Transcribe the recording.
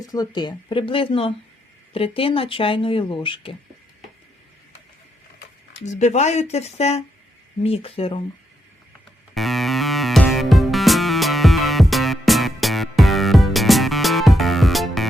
Кислоти, приблизно третина чайної ложки. Взбиваю це все міксером.